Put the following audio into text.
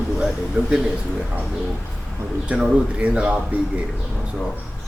လိုအပ်တယ်လုပ်တဲ့နေဆိုတဲ့ဟာမျိုးဟိုကျွန်တော်တို့သတင်းစကားပေးခဲ့တယ်ပေါ့နော်ဆိုတော့။